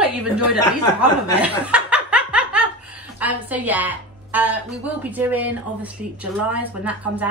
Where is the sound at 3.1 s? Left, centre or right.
Centre.